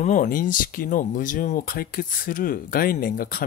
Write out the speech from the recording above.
の認識の矛盾を解決する概念が神。